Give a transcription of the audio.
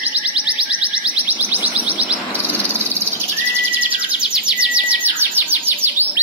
(no speech)